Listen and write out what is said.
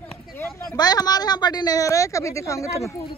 भाई हमारे यहाँ बड़ी नहर है, कभी दिखाऊंगी तुम्हें।